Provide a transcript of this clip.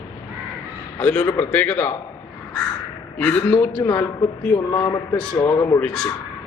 അതിലൊരു പ്രത്യേകത, 241-ാമത്തെ ശ്ലോകമൊഴിച്ച്.